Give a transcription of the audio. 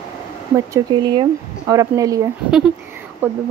बच्चों के लिए और अपने लिए। खुद भी।